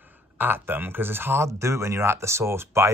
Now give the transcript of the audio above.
at them, because it's hard to do it when you're at the source by